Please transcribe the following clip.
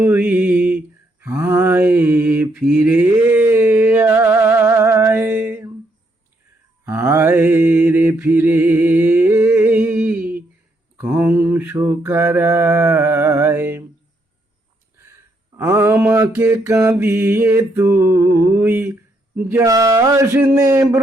তুই হায় ফিরে আয়, আয় রে ফিরে কংস কারায়। আমাকে কাঁদিয়ে তুই যাস নে।